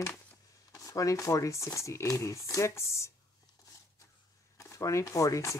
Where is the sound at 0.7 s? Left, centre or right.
Left.